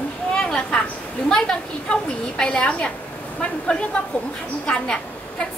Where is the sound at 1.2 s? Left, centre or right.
Centre.